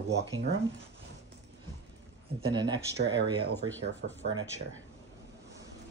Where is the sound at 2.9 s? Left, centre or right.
Right.